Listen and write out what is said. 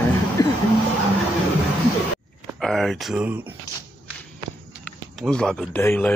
Alright, too. It was like a day later.